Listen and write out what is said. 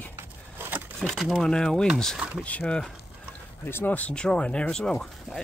50 mile an hour winds, which it's nice and dry in there as well.